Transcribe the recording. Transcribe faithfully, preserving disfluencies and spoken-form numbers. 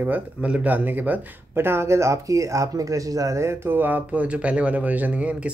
बाद, मतलब डालने के बाद। बट हाँ, अगर आपकी ऐप में क्रैशेज आ रहे हैं तो आप जो पहले वाला वर्जन है इनके।